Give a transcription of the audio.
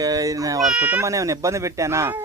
వాళ్ళ కుటుంబాన్ని ఏమైనా ఇబ్బంది పెట్టానా?